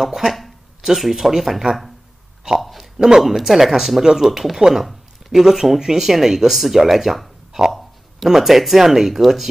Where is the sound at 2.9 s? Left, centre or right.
Right.